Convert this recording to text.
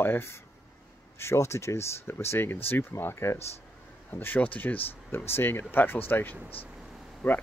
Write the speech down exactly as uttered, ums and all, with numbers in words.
If the shortages that we're seeing in the supermarkets and the shortages that we're seeing at the petrol stations were